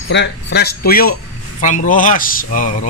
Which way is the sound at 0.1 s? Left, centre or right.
Left.